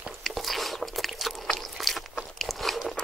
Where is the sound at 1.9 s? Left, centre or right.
Centre.